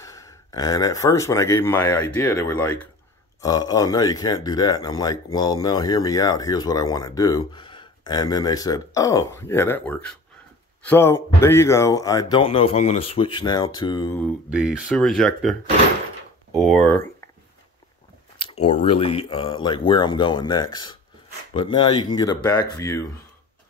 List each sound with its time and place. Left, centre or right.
0.0 s speech: centre
16.8 s speech: centre
18.4 s speech: centre